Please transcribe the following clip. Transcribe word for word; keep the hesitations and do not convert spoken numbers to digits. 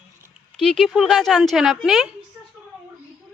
কি কি ফুল গাছ আনছেন আপনি?